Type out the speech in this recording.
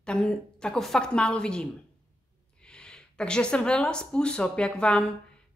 Tam jako fakt málo vidím. Takže jsem hledala způsob, jak vám